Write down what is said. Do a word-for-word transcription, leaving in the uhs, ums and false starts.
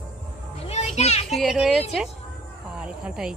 শিব শুয়ে রয়েছে, আর এখানটায়।